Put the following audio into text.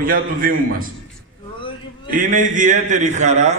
Του Δήμου μας. Είναι ιδιαίτερη χαρά.